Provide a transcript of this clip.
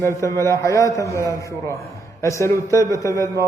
Mevten ve la hayaten ve la nüşura. Eselu tevbete vel.